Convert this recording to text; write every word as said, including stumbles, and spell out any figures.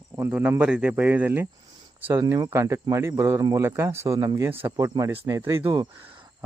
ಒಂದು ನಂಬರ್ ಇದೆ ಬಯೋದಲ್ಲಿ. ಸೊ ಅದನ್ನು ನೀವು ಕಾಂಟ್ಯಾಕ್ಟ್ ಮಾಡಿ ಬರೋದ್ರ ಮೂಲಕ ಸೊ ನಮಗೆ ಸಪೋರ್ಟ್ ಮಾಡಿ ಸ್ನೇಹಿತರೆ. ಇದು.